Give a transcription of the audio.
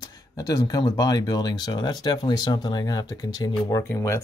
That doesn't come with bodybuilding, so that's definitely something I'm going to have to continue working with.